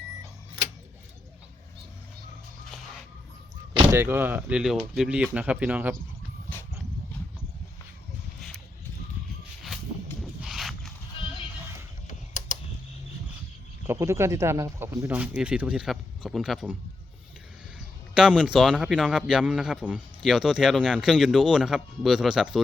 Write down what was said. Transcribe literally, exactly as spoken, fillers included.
สนใจก็เร็วๆรีบๆนะครับ พี่น้องครับ ขอบคุณทุกการติดตามนะครับ ขอบคุณพี่น้อง FC ทุกประเทศครับ ขอบคุณครับผม เก้าหมื่นสองนะครับพี่น้องครับย้ำนะครับผมเกี่ยวโต้แท้โรงงานเครื่องยนต์ดูโอนะครับ เบอร์โทรศัพท์